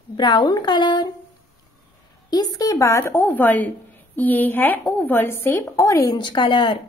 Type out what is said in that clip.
Brown colour. इसके बाद Oval, ये है Oval shape orange colour.